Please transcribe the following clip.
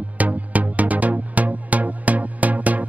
(no speech)